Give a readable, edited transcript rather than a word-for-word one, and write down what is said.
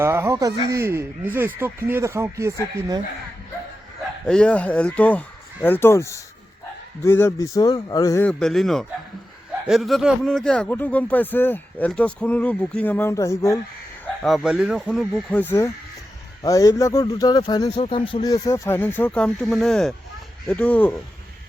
আহক, আজি নিজৰ ষ্টকখিনিয়ে দেখাওঁ কি আছে কি নাই। এয়া এল্টছ 2020ৰ আৰু সেই বেলিনো, এই দুটাতো আপোনালোকে আগতো গম পাইছে। এল্টছখনৰো বুকিং এমাউণ্ট আহি গ'ল, বেলিন'খনো বুক হৈছে। এইবিলাকৰ দুটাৰে ফাইনেন্সৰ কাম চলি আছে। ফাইনেন্সৰ কামটো মানে এইটো।